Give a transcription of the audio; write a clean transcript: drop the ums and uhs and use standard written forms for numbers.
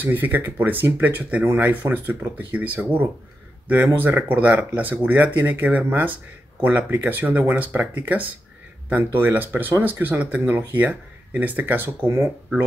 Significa que por el simple hecho de tener un iPhone estoy protegido y seguro. Debemos de recordar, la seguridad tiene que ver más con la aplicación de buenas prácticas, tanto de las personas que usan la tecnología, en este caso como